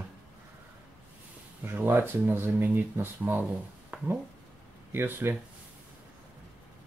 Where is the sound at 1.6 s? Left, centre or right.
Right.